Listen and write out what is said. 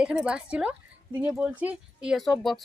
এখানে বাস ছিল, দিয়ে বলছি ইয়ে সব বক্স।